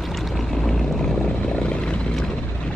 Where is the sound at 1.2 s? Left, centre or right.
Left.